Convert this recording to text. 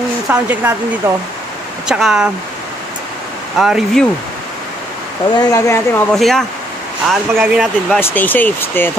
Sound check natin dito. At saka review. So, ganyan ang gagawin natin, mga bossing, ha. Ano pang gagawin natin, diba? Stay safe, stay at